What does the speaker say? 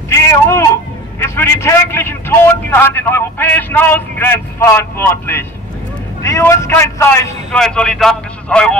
Die EU ist für die täglichen Toten an den europäischen Außengrenzen verantwortlich. Die EU ist kein Zeichen für ein solidarisches Europa.